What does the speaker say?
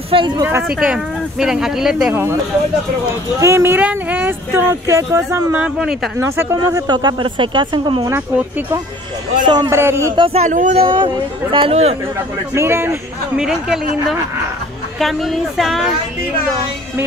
Facebook, así que miren, aquí les dejo. Y miren esto, qué cosa más bonita. No sé cómo se toca, pero sé que hacen como un acústico. Sombrerito, saludos, saludos. Miren, miren qué lindo. Camisa.